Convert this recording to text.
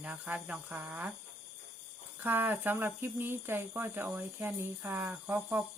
นะคะพี่น้องคะ ค่ะสำหรับคลิปนี้ใจก็จะเอาไว้แค่นี้ค่ะขอขอบ